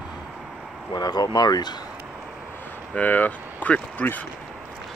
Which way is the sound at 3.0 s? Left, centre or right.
Left.